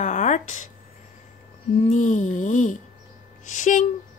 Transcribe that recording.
Art 你行。